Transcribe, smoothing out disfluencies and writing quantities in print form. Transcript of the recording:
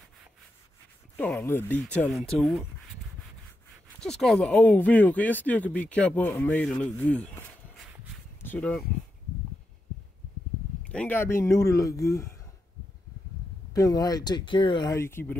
Throwing a little detailing to it. Just cause the old vehicle, it still could be kept up and made it look good. See that? Ain't gotta be new to look good. Depends on how you take care of it, how you keep it.